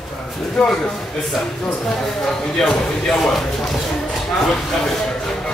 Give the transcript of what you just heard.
Не дергайся. لسه. انت أول، انت أول.